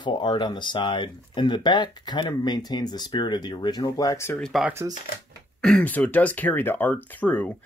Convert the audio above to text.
Full art on the side. And the back kind of maintains the spirit of the original Black Series boxes. So it does carry the art through.